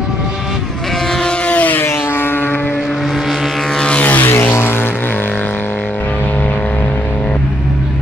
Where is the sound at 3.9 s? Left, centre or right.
Left.